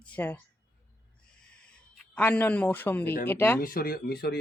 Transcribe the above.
আচ্ছা, আননোন মৌসম্বি। এটা মিশরীয়।